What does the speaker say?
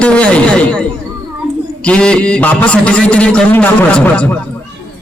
आहे की बापासाठी काहीतरी करून दाखवायचं.